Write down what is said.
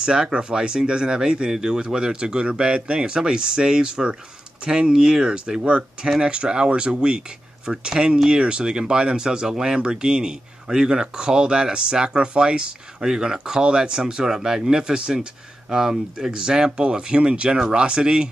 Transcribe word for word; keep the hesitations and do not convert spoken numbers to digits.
Sacrificing doesn't have anything to do with whether it's a good or bad thing. If somebody saves for ten years, they work ten extra hours a week for ten years so they can buy themselves a Lamborghini. Are you gonna call that a sacrifice? Are you gonna call that some sort of magnificent um, example of human generosity?